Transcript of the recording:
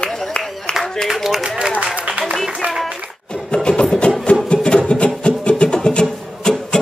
Hele mooi. And leave your hands.